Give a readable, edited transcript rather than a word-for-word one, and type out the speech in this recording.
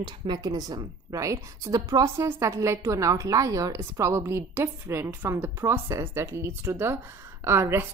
Mechanism, right? So the process that led to an outlier is probably different from the process that leads to the rest.